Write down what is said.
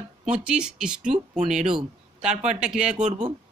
25:15। তারপরটা কীভাবে করব?